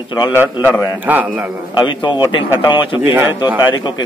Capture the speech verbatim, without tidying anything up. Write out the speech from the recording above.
चुनाव लड़, लड़ रहे हैं। हाँ, लड़ रहे हैं। अभी तो वोटिंग खत्म हो चुकी है, दो हाँ, हाँ। तारीख को।